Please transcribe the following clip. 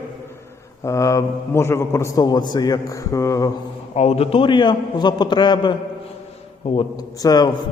Може використовуватися як аудиторія за потреби. От. Це в